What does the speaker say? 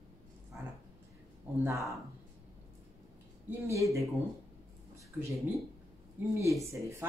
Voilà. On a Imier des gonds, ce que j'ai mis. Imier, c'est les femmes.